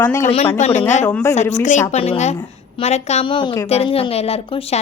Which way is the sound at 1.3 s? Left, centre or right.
Left.